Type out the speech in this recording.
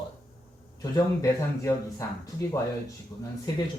조정 대상 지역 이상 투기과열지구는 세대주.